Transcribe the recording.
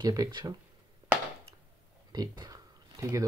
की अपेक्षा। ठीक है।